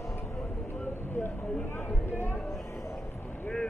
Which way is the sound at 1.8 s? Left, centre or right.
Left.